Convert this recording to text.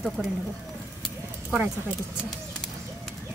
করে নেব। কড়াই চাপাই দিচ্ছি।